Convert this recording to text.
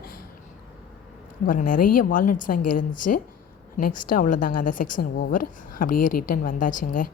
பாருங்கள், நிறைய வால்நட்ஸ் தான் இங்கே இருந்துச்சு. நெக்ஸ்ட்டு அவ்வளோதாங்க, அந்த செக்ஷன் ஓவர். அப்படியே ரிட்டன் வந்தாச்சுங்க.